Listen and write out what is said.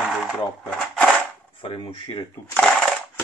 Il dropper faremo uscire tutto.